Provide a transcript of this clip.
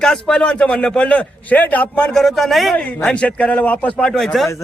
विकास पैलवानचं म्हणणं पडलं, शेठ अपमान करायचा नाही आणि शेतकऱ्याला वापस पाठवायचं.